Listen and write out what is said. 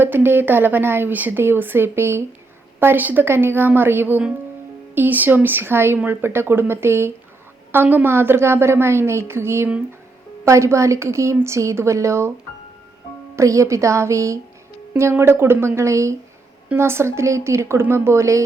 കുടുംബത്തിന്റെ തലവനായ വിശുദ്ധ യൗസേപ്പേ, പരിശുദ്ധ കന്യകാമറിയവും ഈശോ മിശിഹായും ഉൾപ്പെട്ട കുടുംബത്തെ അങ്ങ് മാതൃകാപരമായി നയിക്കുകയും പരിപാലിക്കുകയും ചെയ്തുവല്ലോ. പ്രിയ പിതാവേ, ഞങ്ങളുടെ കുടുംബങ്ങളെ നസ്രത്തിലെ തിരുക്കുടുംബം പോലെ